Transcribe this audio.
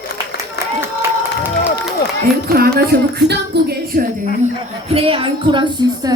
앵콜 안 하셔도 그 다음 곡에 하셔야 돼요. 그래야 앵콜 할 수 있어요.